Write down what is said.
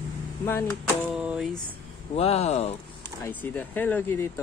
Money toys. Wow, I see the Hello Kitty.